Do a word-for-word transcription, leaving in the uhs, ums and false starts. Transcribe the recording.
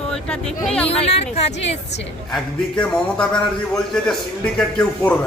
এটা দেখেই আমরা এখানে কাজে এসছে। একদিকে মমতা ব্যানার্জি বলছে যে সিন্ডিকেট কেউ করবে।